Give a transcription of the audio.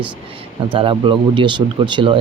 তারা blog video shoot করছিল।